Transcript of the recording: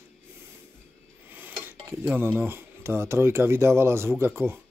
Keď ono, no, tá trojka vydávala zvuk ako